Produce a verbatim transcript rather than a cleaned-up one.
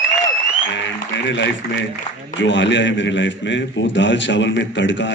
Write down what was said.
And मैंने life में जो आलिया है मेरी लाइफ में, वो दाल चावल में तड़का।